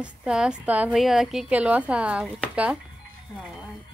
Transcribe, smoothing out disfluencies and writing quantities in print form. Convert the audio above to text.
Está hasta arriba de aquí que lo vas a buscar.